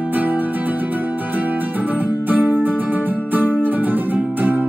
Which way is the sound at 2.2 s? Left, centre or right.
Right.